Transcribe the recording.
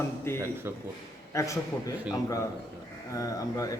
100 ফুটে আমরা।